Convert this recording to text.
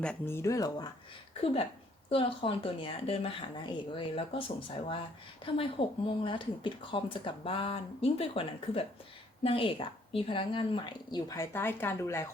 แบบนี้ด้วยเหรอวะ คือแบบตัวละครตัวเนี้ยเดินมาหานางเอกเว้ยแล้วก็สงสัยว่าทำไม6 โมงแล้วถึงปิดคอมจะกลับบ้าน ยิ่งไปกว่านั้นคือแบบนางเอกอะมีพนักงานใหม่อยู่ภายใต้การดูแล